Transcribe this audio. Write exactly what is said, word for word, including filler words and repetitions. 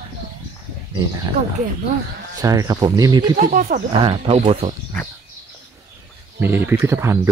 นี่นะฮะ เก่าแก่มาก ใช่ครับผมนี่มีพิพิ นี่พระอุโบสถหรือเปล่า อ่าพระอุโบสถนะ มีพิพิธภัณฑ์